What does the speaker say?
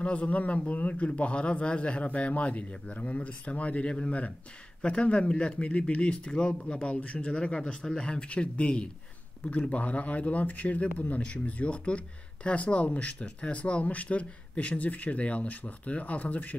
Ən azından mən bunu Gülbahara və Zəhra bəyimə aid eləyə bilərəm, amma Rüstəmə aid eləyə bilmərəm. Vətən və millət, milli birlik, istiqlalla bağlı düşüncələrə qardaşlarla həmfikir deyil. Bu Gülbahara aid olan fikirdir. Bundan işimiz yoxdur. Təhsil almışdır. Təhsil almışdır. 5-ci fikir də yanlışlıqdır. 6-cı fikir.